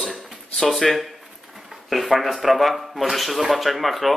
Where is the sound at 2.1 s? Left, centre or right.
Centre.